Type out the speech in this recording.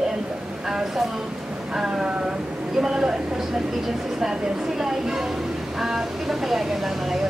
And some, yung mga law enforcement agencies natin, sila yung pinapayagan lang na ngayon.